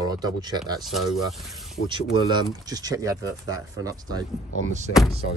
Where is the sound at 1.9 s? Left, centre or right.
Centre.